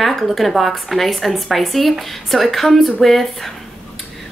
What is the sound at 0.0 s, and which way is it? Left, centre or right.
Speech, centre.